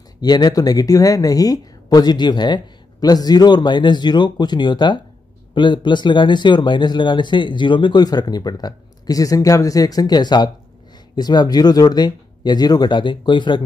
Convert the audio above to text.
यह न तो नेगेटिव है न ही पॉजिटिव है। +0 और -0 कुछ नहीं होता, प्लस लगाने से और माइनस लगाने से जीरो में कोई फर्क नहीं पड़ता। किसी संख्या में, जैसे एक संख्या है 7, इसमें आप 0 जोड़ दें या 0 घटा दें, कोई फर्क।